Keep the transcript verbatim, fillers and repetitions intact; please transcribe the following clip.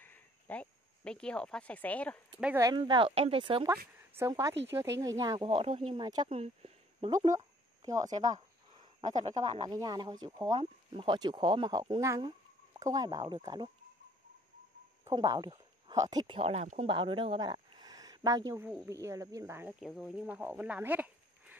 Đấy, bên kia họ phát sạch sẽ hết rồi. Bây giờ em vào, em về sớm quá. Sớm quá thì chưa thấy người nhà của họ thôi, nhưng mà chắc một lúc nữa thì họ sẽ vào. Nói thật với các bạn là cái nhà này họ chịu khó lắm, mà họ chịu khó mà họ cũng ngang lắm, không ai bảo được cả luôn. Không bảo được, họ thích thì họ làm, không bảo được đâu các bạn ạ. Bao nhiêu vụ bị lập biên bản các kiểu rồi nhưng mà họ vẫn làm hết này.